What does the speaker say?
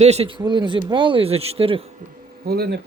10 хвилин зібрали і за 4 хвилини.